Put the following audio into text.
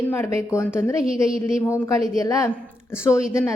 ಏನು ಮಾಡಬೇಕು ಅಂತಂದರೆ, ಈಗ ಇಲ್ಲಿ ಹೋಮ್ ಕಾಳು ಇದೆಯಲ್ಲ, ಸೊ ಇದನ್ನು.